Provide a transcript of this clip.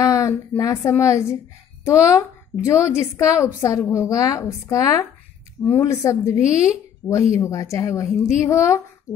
नासमझ। तो जो जिसका उपसर्ग होगा उसका मूल शब्द भी वही होगा, चाहे वह हिंदी हो।